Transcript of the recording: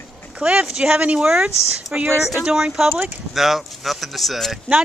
Cliff, do you have any words for your adoring public? No, nothing to say. Not.